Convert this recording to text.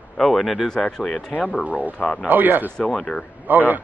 Oh, and it is actually a tambour roll top, not just a cylinder. Oh, yeah.